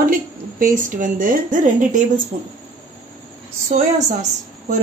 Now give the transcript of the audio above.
Garlic paste வந்து 2 table spoon, soya sauce ஒரு